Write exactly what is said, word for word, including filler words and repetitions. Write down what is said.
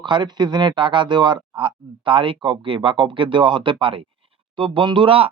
খারিফ সিজনে টাকা দেওয়ার তারিখ কবে বা কবে দেওয়া হতে পারে? তো বন্ধুরা।